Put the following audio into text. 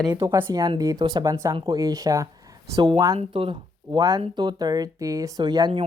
Ganito kasi yan dito sa bansang Croatia. So 1 to 1 to 30. So yan yung